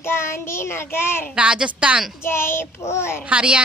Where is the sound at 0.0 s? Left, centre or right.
Left.